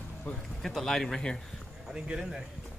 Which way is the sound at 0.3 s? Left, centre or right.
Left.